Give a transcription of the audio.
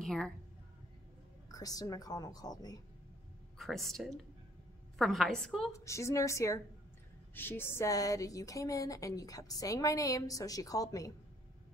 Here? Kristen McConnell called me. Kristen? From high school? She's a nurse here. She said you came in and you kept saying my name, so she called me.